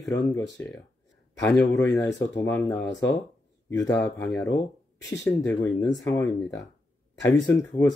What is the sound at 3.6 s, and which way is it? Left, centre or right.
Speech, centre.